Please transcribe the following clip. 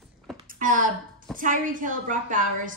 Tyreek Hill, Brock Bowers,